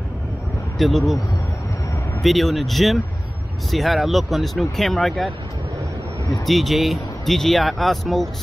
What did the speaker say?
Did a little video in the gym. See how that look on this new camera I got. This DJI Osmo.